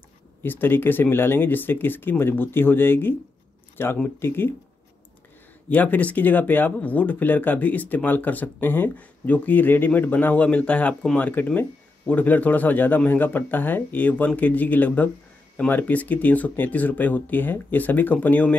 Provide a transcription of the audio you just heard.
इस तरीके से मिला लेंगे जिससे कि इसकी मजबूती हो जाएगी चाक मिट्टी की। या फिर इसकी जगह पे आप वुड फिलर का भी इस्तेमाल कर सकते हैं, जो कि रेडीमेड बना हुआ मिलता है आपको मार्केट में। वुड फिलर थोड़ा सा ज़्यादा महंगा पड़ता है। ये 1 kg की लगभग MRP इसकी 333 रुपये होती है। ये सभी कंपनियों में।